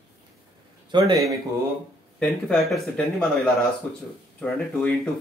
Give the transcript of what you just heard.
చూడండి, మీకు 10కి ఫ్యాక్టర్స్ 10ని మనం ఇలా రాసుకోవచ్చు. చూడండి, 2 ఇంటూ